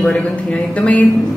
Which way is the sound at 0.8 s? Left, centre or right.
Centre.